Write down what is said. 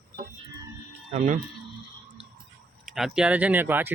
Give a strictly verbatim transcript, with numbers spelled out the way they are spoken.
આમનું અત્યારે છે ને એક વાછડી.